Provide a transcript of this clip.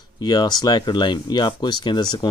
या slaked lime, ये आपको इसके अंदर से कौन।